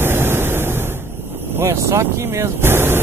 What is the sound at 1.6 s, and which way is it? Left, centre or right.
Speech, right.